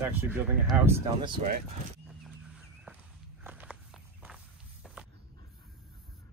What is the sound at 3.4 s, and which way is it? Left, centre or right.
Walk, centre.